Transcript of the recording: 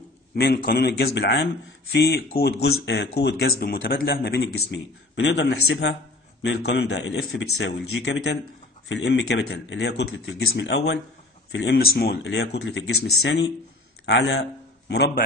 من قانون الجذب العام في قوة جذب متبادلة ما بين الجسمين. بنقدر نحسبها من القانون ده، ال F بتساوي ال G capital في ال M capital اللي هي كتلة الجسم الأول في ال m small اللي هي كتلة الجسم الثاني على مربع.